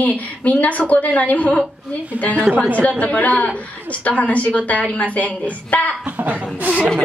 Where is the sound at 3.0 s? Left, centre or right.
Left.